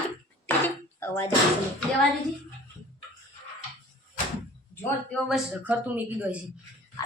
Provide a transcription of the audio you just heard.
અવાજ આવે છે, મૂકી દેવા દીધી. જો તેઓ બસ રખડતું મૂકી દો છે.